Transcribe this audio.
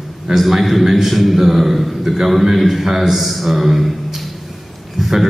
As Michael mentioned, the government has federal.